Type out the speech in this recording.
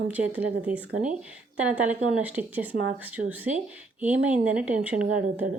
చేతులకు తీసుకొని తన తలకి ఉన్న స్టిచ్చెస్ మార్క్స్ చూసి ఏమైందని టెన్షన్గా అడుగుతాడు.